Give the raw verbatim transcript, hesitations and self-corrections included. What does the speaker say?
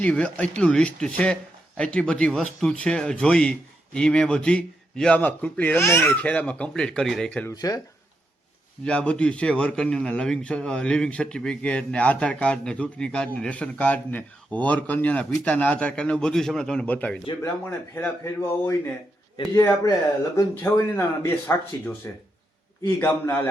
એટલું લિસ્ટ છે, એટલી બધી વસ્તુ છે જોઈ એ મેં બધી જે આમાં કૃપલી રમે એ ઠેલામાં કમ્પ્લીટ કરી રાખેલું છે. જે આ બધું છે, વર કન્યાના લવિંગ લિવિંગ સર્ટિફિકેટ ને આધાર કાર્ડ ને ચૂંટણી કાર્ડ ને રેશન કાર્ડ ને વર કન્યાના પિતાના આધાર કાર્ડ ને બધું છે, હમણાં તમને બતાવી દઉં. જે બ્રાહ્મણે ફેરા ફેરવા હોય ને, એ જે આપણે લગ્ન થયા હોય ને એના બે સાક્ષી જોશે એ ગામના. હાલે.